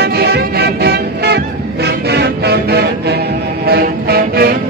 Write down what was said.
(no speech)